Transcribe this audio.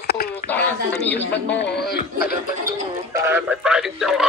He is my boy. I love my Lutan, my pride and joy.